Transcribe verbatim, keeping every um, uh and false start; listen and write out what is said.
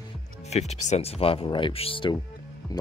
fifty percent survival rate, which is still